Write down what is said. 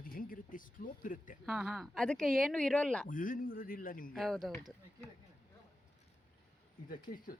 ಅದು ಹೆಂಗಿರುತ್ತೆ? ಸ್ಲೋಪ್ ಇರುತ್ತೆ. ಹಾಂ ಹಾಂ ಅದಕ್ಕೆ ಏನು ಇರೋಲ್ಲ. ಏನು ಇರೋದಿಲ್ಲ ನಿಮಗೆ. ಹೌದೌದು. ಇದು ಅಟ್ಲೀಸ್ಟ್.